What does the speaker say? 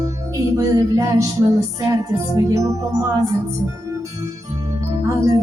І виявляєш милосердя своєму помазанцю. Але